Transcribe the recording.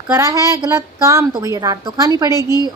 करा है गलत काम तो भैया डांट तो खानी पड़ेगी।